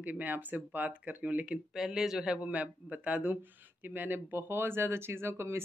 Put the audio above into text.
कि मैं आपसे बात कर रही हूँ। लेकिन पहले जो है वो मैं बता दूँ कि मैंने बहुत ज़्यादा चीज़ों को मिस।